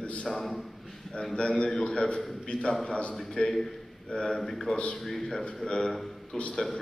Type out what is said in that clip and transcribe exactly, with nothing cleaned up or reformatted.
The sum, and then you have beta plus decay, uh, because we have uh, two-step.